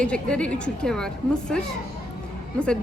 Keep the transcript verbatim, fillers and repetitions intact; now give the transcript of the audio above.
Gelecekleri üç ülke var. Mısır, Mısır.